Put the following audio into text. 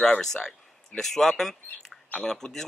Driver's side. Let's swap them. I'm gonna put this